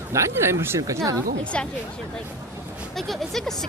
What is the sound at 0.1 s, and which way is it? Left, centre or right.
Speech, right.